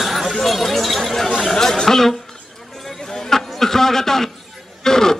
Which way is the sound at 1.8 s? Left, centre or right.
Centre.